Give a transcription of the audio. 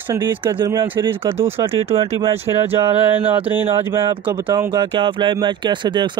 Indies के दरमियान series का दूसरा T20 match खेला जा रहा है। नाज़रीन, आज मैं आपको बताऊंगा कि आप लाइव मैच कैसे देख।